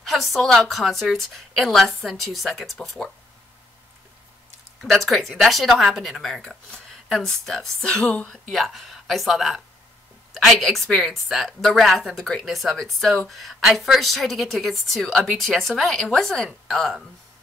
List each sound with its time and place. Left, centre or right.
0.0 s a woman's voice: centre
4.9 s a woman's voice: centre
6.4 s speech: centre
8.5 s a woman's voice: centre
10.6 s a woman's voice: centre